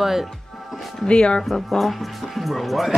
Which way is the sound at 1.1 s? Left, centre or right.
Left.